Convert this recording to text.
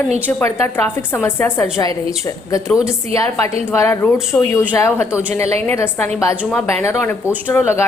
નીચે પડતા ટ્રાફિક સમસ્યા સર્જાઈ રહી છે. ગતરોજ સીઆર પાટીલ દ્વારા રોડ શો યોજાયો હતો, જેને લઈને રસ્તાની બાજુમાં બેનરો અને પોસ્ટરો લગાડવામાં.